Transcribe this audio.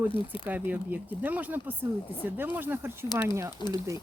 Цікаві об'єкти, де можна поселитися, де можна харчування у людей.